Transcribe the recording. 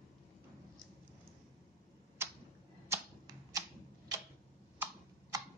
(no speech)